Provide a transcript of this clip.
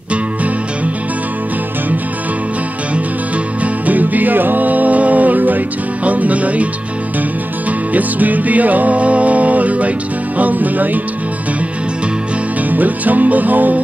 We'll be all right on the night. Yes, we'll be all right on the night. We'll tumble home.